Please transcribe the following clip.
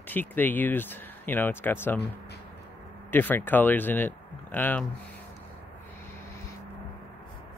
Teak they used, you know, it's got some different colors in it.